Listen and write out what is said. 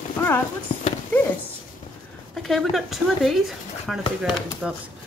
All right, what's this? Okay, we got two of these. I'm trying to figure out this box.